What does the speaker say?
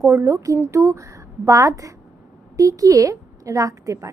করলো, কিন্তু বাঁধ টিকিয়ে রাখতে পারে।